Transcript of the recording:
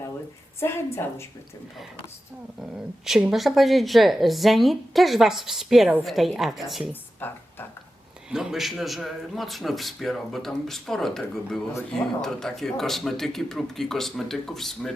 Zachęcałyśmy tym po prostu. Czyli można powiedzieć, że Zenit też was wspierał w tej akcji. Spartak. No myślę, że mocno wspierał, bo tam sporo tego było i to takie kosmetyki, próbki kosmetyków,